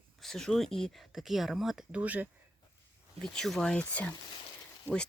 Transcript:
Сижу, і такий аромат дуже відчувається. Ось.